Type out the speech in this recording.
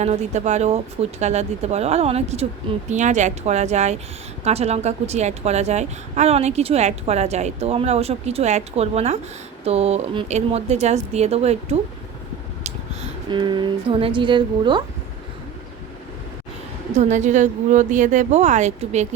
দিতে পারো, food colour দিতে পারো, আর অনেক কিছু, পেঁয়াজ অ্যাড করা যায়, কাঁচা লঙ্কা কুচি অ্যাড করা যায়, আর অনেক কিছু অ্যাড করা যায়। তো আমরা ওসব কিছু অ্যাড করব না। তো এর মধ্যে জাস্ট দিয়ে দেবো একটু ধনে জিরের গুঁড়ো, ধনে জিরের গুঁড়ো দিয়ে দেবো, আর একটু বেকিং।